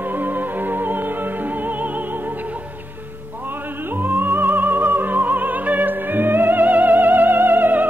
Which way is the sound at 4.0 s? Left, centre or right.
Right.